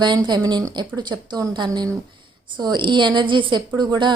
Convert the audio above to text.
Divine feminine ఎప్పుడు చెప్తూ ఉంటాను నేను. సో ఈ ఎనర్జీస్ ఎప్పుడు కూడా.